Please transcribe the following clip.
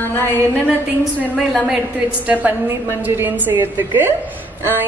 நான் என்னென்ன திங்ஸ் வேணுமோ எல்லாமே எடுத்து வச்சுட்டேன் பன்னீர் மஞ்சூரியன் செய்யறதுக்கு.